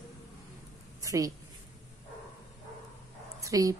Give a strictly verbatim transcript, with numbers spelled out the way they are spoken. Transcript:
Three, three.